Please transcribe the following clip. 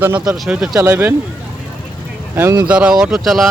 সাবধানতার সহিত চালাইবেন এবং যারা অটো চালান।